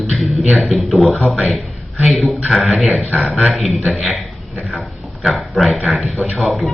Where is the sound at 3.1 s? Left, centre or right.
Right.